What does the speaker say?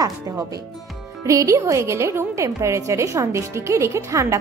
রাখতে হবে। রেডি হয়ে গেলে রুম টেম্পারেচারে সন্দেশটিকে রেখে ঠান্ডা।